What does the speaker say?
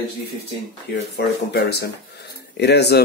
HD15 here for a comparison. It has a